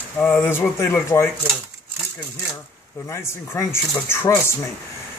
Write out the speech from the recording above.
This is what they look like. You can hear. They're nice and crunchy, but trust me,